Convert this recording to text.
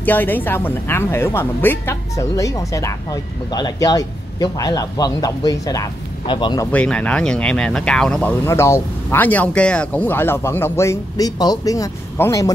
Chơi để sao mình am hiểu mà mình biết cách xử lý con xe đạp thôi, mình gọi là chơi, chứ không phải là vận động viên xe đạp. Vận động viên này nó như em này, nó cao, nó bự, nó đô đó, như ông kia cũng gọi là vận động viên đi phượt đi. Còn này mình.